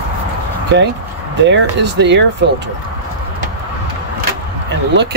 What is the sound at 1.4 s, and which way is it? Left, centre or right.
Speech, right.